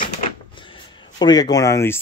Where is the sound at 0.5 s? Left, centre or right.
Left.